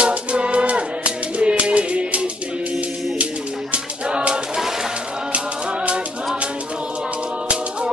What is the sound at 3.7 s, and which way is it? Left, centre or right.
Music, right.